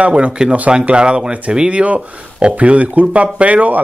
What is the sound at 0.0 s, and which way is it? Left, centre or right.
Speech, right.